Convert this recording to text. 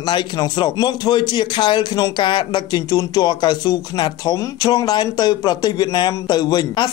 ដែកក្នុងស្រុកមកធ្វើជាខែលក្នុងការដឹកជញ្ជូនជ័រកៅស៊ូខ្នាតធំឆ្លងដែនទៅប្រទេសវៀតណាមទៅវិញ។